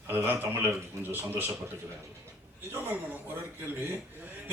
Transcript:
அதுதான் தமிழருக்கு கொஞ்சம் சந்தோஷப்பட்டுக்கிறேன். நிஜமாக மேடம், ஒரு கேள்வி.